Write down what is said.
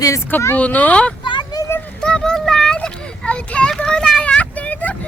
Deniz kabuğunu. Ben benim tablolarını telefonlar yaptırdım.